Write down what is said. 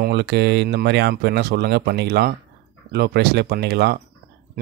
உங்களுக்கு இந்த மாதிரி ஆம்ப் வேணால் சொல்லுங்கள், பண்ணிக்கலாம். லோ ப்ரைஸ்லேயே பண்ணிக்கலாம்.